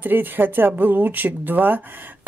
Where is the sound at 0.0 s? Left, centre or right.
Right.